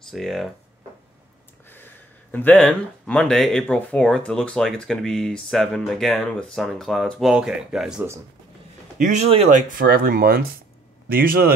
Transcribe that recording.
So yeah. And then, Monday, April 4th, it looks like it's going to be 7 again with sun and clouds. Well, okay, guys, listen. Usually, like, for every month, they usually